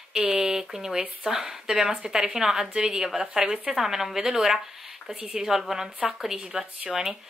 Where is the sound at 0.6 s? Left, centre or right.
Centre.